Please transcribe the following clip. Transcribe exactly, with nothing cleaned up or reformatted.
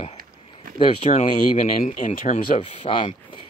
There's journaling even in, in terms of um,